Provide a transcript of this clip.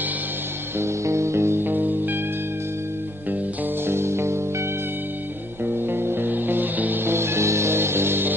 (no speech)